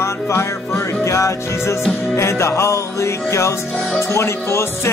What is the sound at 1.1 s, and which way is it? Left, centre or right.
Music, left.